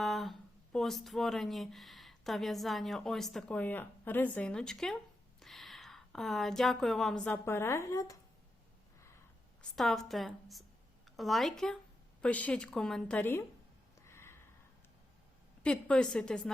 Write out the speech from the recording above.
По створенні та в'язанню ось такої резиночки. Дякую вам за перегляд. Ставте лайки, пишіть коментарі, підписуйтесь на